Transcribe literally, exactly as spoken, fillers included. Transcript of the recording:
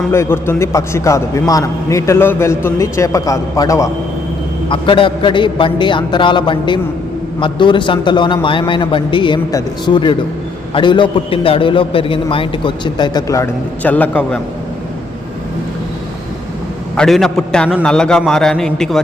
ఎగురుతుంది పక్షి కాదు విమానం. నీటిలో వెళ్తుంది చేప కాదు పడవ. అక్కడక్కడి బండి అంతరాల బండి మద్దూరి సంతలోన మాయమైన బండి ఏమిటది? సూర్యుడు. అడవిలో పుట్టింది అడవిలో పెరిగింది మా ఇంటికి వచ్చింది తైతక్కలాడింది. చల్లకవ్యం. అడవిన పుట్టాను నల్లగా మారాను ఇంటికి.